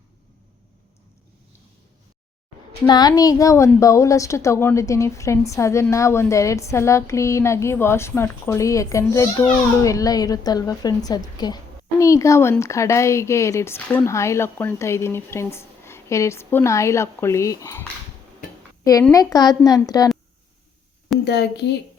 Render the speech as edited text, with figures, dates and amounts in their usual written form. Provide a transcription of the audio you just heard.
ನಾನೀಗ ಒಂದು ಬೌಲಷ್ಟು ತೊಗೊಂಡಿದ್ದೀನಿ ಫ್ರೆಂಡ್ಸ್. ಅದನ್ನು ಒಂದೆರಡು ಸಲ ಕ್ಲೀನಾಗಿ ವಾಶ್ ಮಾಡ್ಕೊಳ್ಳಿ, ಯಾಕೆಂದರೆ ಧೂಳು ಎಲ್ಲ ಇರುತ್ತಲ್ವ ಫ್ರೆಂಡ್ಸ್, ಅದಕ್ಕೆ. ನಾನೀಗ ಒಂದು ಕಡಾಯಿಗೆ 2 ಸ್ಪೂನ್ ಆಯಿಲ್ ಹಾಕ್ಕೊಳ್ತಾ ಇದ್ದೀನಿ friends. 2 spoon oil ಹಾಕ್ಕೊಳ್ಳಿ. ಎಣ್ಣೆ ಕಾದ ನಂತರ.